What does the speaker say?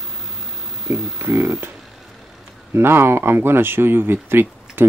Good. Now I'm gonna show you the three things.